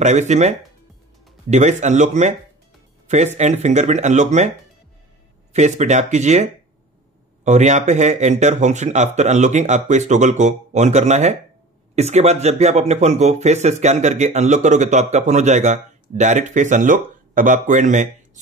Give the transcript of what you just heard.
Privacy में, device unlock में, face and fingerprint unlock में, फेस पे टैप कीजिए और यहाँ पे है enter home screen after unlocking, आपको इस टॉगल को ऑन करना है। इसके बाद जब भी आप अपने फोन को फेस से स्कैन करके अनलॉक करोगे तो आपका फोन हो जाएगा direct face unlock. अब आपको एंड में।